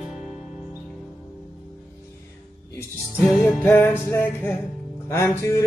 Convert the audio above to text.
Used to steal your parents' liquor, climb to